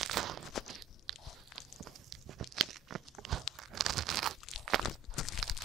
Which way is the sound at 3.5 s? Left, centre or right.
Right.